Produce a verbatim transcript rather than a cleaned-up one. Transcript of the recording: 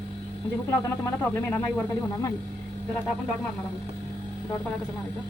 म्हणजे हुक लावताना तुम्हाला प्रॉब्लेम येणार नाही, वरखाली होणार नाही. तर आता आपण डॉट मारणार आहोत. डॉट बघा कसं मारायचं.